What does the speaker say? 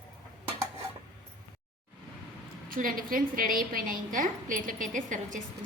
చూడండి friends, ready అయిపోయినాయి. ఇంకా ప్లేట్లకి అయితే సర్వ్ చేసుకుందాం.